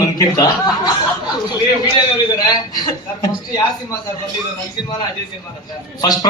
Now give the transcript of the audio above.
ನನ್ಕಿಂತ. ಮೀಡಿಯಾದವರು ಇದಾರೆ sir. First ಯಾವ cinema sir ಬಂದಿದ್ದು? ನನ್ನ ಸಿನಿಮಾನ, ಅಜಯ್ ಸಿನಿಮಾನ ಸರ್? ಫಸ್ಟ್.